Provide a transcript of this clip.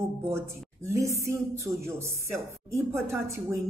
Nobody. Listen to yourself. Important thing wey.